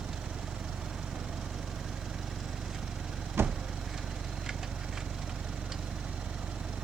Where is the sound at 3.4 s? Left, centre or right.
Right.